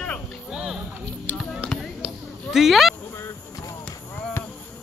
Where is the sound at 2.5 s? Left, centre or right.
Centre.